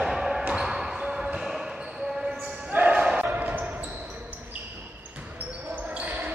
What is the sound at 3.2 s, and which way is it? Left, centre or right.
Basketball bounce, right.